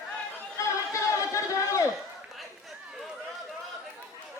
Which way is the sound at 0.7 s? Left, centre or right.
Left.